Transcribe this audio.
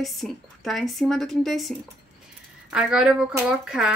Tá? Em cima do 35. Agora eu vou colocar.